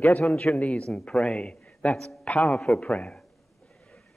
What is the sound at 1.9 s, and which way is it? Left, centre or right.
Speech, centre.